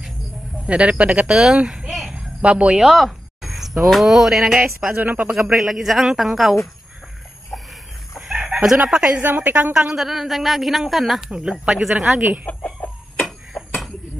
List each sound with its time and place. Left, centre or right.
0.7 s a man's voice: right
1.2 s speech: centre
1.9 s a sound: centre
2.1 s a sound: right
2.8 s speech: centre
4.9 s a woman's voice: right
5.5 s a woman's voice: centre
8.3 s chicken: centre
9.2 s a woman's voice: right
9.9 s a woman's voice: centre
11.2 s speech: centre
12.4 s chicken: left
13.5 s a sound: left